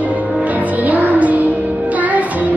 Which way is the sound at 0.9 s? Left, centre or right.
Right.